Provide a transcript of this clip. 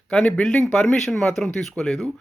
కానీ building permission మాత్రం తీసుకోలేదు.